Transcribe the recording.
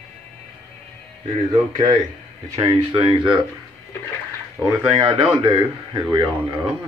It is okay to change things up. The only thing I don't do, as we all know,